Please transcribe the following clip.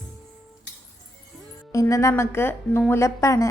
ഇന്ന് നമുക്ക് നൂലപ്പാണ്.